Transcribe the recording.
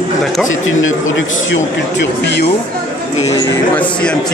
D'accord. C'est une production culture bio. Et voici un petit